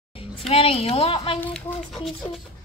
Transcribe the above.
Savannah, you want my necklace pieces?